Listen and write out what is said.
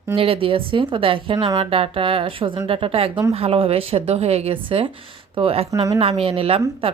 নেড়ে দিয়েছি। তো দেখেন আমার সজনে ডাঁটাটা একদম ভালোভাবে সেদ্ধ হয়ে গেছে। তো এখন আমি নামিয়ে নিলাম।